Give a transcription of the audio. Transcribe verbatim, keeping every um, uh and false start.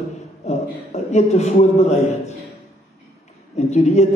'n uh, ete voorberei het. En toe die ete